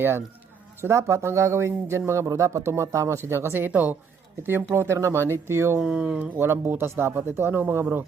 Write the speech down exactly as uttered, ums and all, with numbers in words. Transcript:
Ayan. So dapat, ang gagawin dyan mga bro, dapat tumatama siya dyan. Kasi ito, ito yung floater naman, ito yung walang butas dapat. Ito ano mga bro.